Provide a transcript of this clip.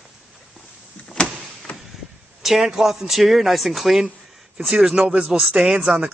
Tan cloth interior, nice and clean. You can see there's no visible stains on the